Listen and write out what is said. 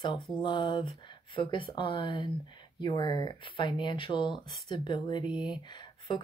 Self-love, focus on your financial stability, focus.